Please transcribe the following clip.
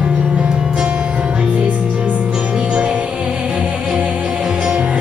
Life isn't easy anywhere.